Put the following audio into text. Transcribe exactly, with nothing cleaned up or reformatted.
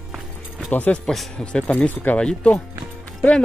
Entonces, pues usted también su caballito. Prenda.